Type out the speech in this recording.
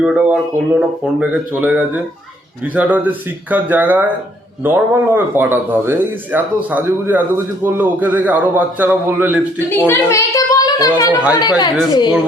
ভিডিওটাও আর করলো না, ফোন রেখে চলে গেছে। বিষয়টা হচ্ছে শিক্ষার জায়গায় নর্মালভাবে পাঠাতে হবে। এই এত সাজুগুজু এত কিছু করলে ওকে দেখে আরো বাচ্চারা বলবে লিপস্টিক পরবো, নিজের মেয়েকে বলো না কেন পরে hi fi dress গেছে। পরবো।